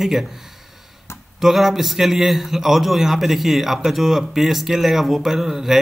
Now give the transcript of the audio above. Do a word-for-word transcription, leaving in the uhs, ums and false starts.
ठीक है। तो अगर आप इसके लिए, और जो यहाँ पे देखिए आपका जो पे स्केल रहेगा वो पर रहेगा।